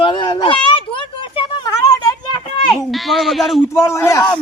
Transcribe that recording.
અલે એ ધૂળ ધૂળ છે પણ મારો ડર નીકળે. ઉતવાળો વગાડો, ઉતવાળો લ્યા.